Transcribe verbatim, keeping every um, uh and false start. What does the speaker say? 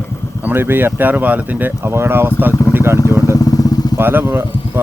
നമ്മളിപ്പോൾ ഈ എരട്ടയാറ് പാലത്തിന്റെ അപകടാവസ്ഥ ചൂണ്ടിക്കാണിച്ചുകൊണ്ട് പല പ്ര-